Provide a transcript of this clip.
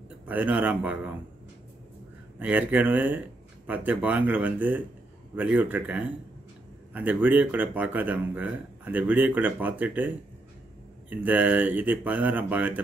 11ஆம் பாகம். நான் ஏற்கனவே 10 பாகங்களை வந்து வெளியிட்டிருக்கேன். அந்த வீடியோக்களை பார்க்காதவங்க அந்த வீடியோக்களை பார்த்துட்டு இது 11ஆம் பாகத்தை.